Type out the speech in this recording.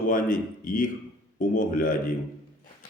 Їх умоглядів.